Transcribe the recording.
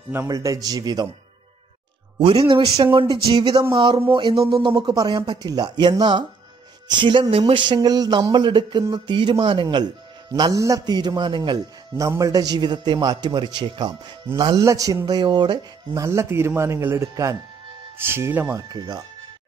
നമ്മളുടെ ജീവിതം. ഒരു നിമിഷം കൊണ്ട് ജീവിതം മാറുമോ എന്നൊന്നും നമുക്ക് പറയാൻ പറ്റില്ല. എന്നാൽ ചില നിമിഷങ്ങളിൽ നമ്മളെടുക്കുന്ന തീരുമാനങ്ങൾ, നല്ല തീരുമാനങ്ങൾ നമ്മളുടെ ജീവിതത്തെ മാറ്റിമറിച്ചേക്കാം. നല്ല ചിന്തയോടെ നല്ല തീരുമാനങ്ങൾ എടുക്കാൻ ശീലമാക്കുക.